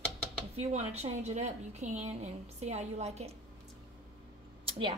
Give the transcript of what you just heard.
If you want to change it up, you can, and see how you like it. Yeah.